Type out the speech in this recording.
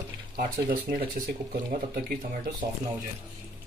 8 से 10 मिनट अच्छे से कुक करूँगा तब तक कि टमाटो सॉफ्ट ना हो जाए।